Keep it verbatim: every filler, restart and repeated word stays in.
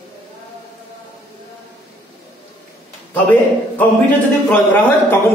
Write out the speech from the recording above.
তবে কম্পিউটার যদি ক্রয় করা হয় তখন।